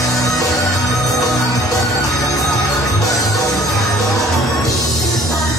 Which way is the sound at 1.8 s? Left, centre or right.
Centre.